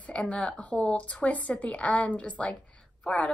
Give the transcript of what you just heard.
And the whole twist at the end is like 4 out of